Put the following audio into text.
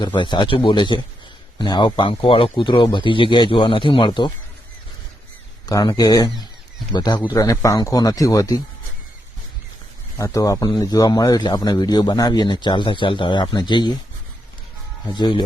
ભાઈ સાચું બોલે છે. અને આવો પાંખોવાળો કૂતરો બધી જગ્યાએ જોવા નથી મળતો, કારણ કે બધા કૂતરાને પાંખો નથી હોતી. આ તો આપણને જોવા મળે એટલે આપણે વિડીયો બનાવીએ અને ચાલતા ચાલતા હવે આપણે જઈએ. જોઈ લો.